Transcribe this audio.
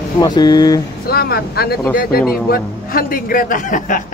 Masih selamat, Anda tidak jadi buat hunting kereta.